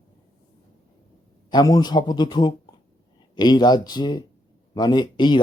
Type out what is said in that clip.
এমন শপথ উঠুক এই রাজ্যে, মানে এই।